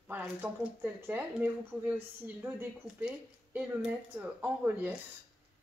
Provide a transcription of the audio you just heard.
Voilà, le tampon tel quel, mais vous pouvez aussi le découper et le mettre en relief.